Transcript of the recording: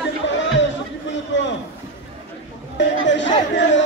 Par là et on s'occupe de toi.